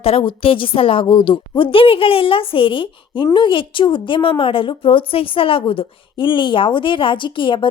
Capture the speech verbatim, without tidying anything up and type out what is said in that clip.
ಉತ್ತೇಜಿಸಲಾಗುವುದು. ಉದ್ಯಮಿಗಳೆಲ್ಲ ಸೇರಿ ಇನ್ನೂ ಹೆಚ್ಚು ಉದ್ಯಮ ಮಾಡಲು ಪ್ರೋತ್ಸಾಹಿಸಲಾಗುವುದು. ಇಲ್ಲಿ ಯಾವುದೇ ರಾಜಕೀಯ.